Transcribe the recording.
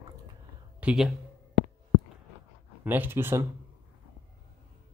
ठीक है, next question.